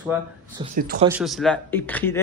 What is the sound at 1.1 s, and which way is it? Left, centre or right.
Speech, centre.